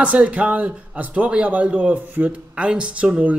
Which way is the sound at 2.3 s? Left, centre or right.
Centre.